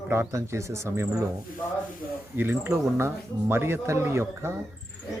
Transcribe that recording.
ప్రార్థన చేసే సమయంలో వీళ్ళింట్లో ఉన్న మరియ తల్లి యొక్క